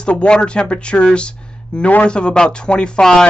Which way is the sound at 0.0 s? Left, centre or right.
Left.